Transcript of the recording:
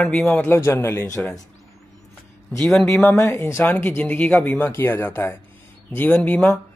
बीमा मतलब general insurance. जीवन बीमा में इंसान की ज़िंदगी का बीमा किया जाता है। जीवन बीमा।